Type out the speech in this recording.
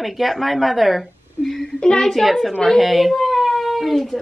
Gonna get my mother. We need to get some more hay. We need to.